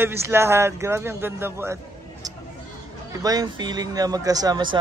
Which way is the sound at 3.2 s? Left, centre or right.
Centre.